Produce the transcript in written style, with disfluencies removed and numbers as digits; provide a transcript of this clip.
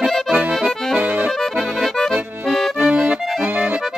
(no speech)